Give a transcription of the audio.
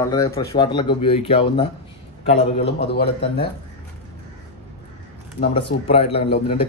വളരെ ഫ്രഷ് വാട്ടറിലൊക്കെ ഉപയോഗിക്കാവുന്ന കളറുകളും അതുപോലെ തന്നെ നമ്മുടെ സൂപ്പറായിട്ടുള്ള ഒന്ന് രണ്ട്.